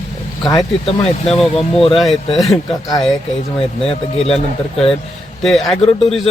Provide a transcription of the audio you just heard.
काय तिथं माहीत नाही बाबा, मोरं आहेत का काय आहे काहीच माहीत नाही. आता गेल्यानंतर कळेल. ते ॲग्रो टुरिझम.